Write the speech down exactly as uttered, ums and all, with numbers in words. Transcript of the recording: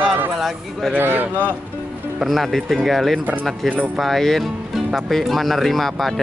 Gua lagi, gua lagi diem loh. Pernah ditinggalin, pernah dilupain, tapi menerima pada.